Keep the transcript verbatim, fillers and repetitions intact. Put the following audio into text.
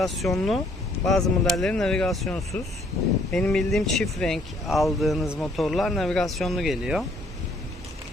Navigasyonlu, bazı modelleri navigasyonsuz. Benim bildiğim çift renk aldığınız motorlar navigasyonlu geliyor.